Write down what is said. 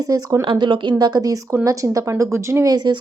వేసేసుకొని అందులోకి ఇందాక తీసుకున్న చింతపండు గుజ్జుని వేసేసుకొని.